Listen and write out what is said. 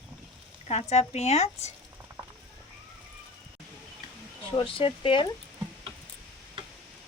কাঁচা পেঁয়াজ, সর্ষের তেল।